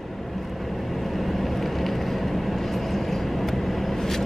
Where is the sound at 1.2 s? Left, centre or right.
Centre.